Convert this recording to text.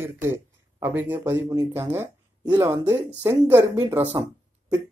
இருக்குது அப்படிங்கிற பதிவு பண்ணியிருக்காங்க. இதில் வந்து செங்கரும்பின் ரசம்.